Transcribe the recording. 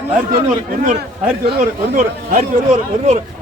1100 100 1100 100 1100 100.